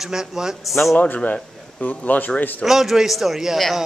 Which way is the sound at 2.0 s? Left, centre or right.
Left.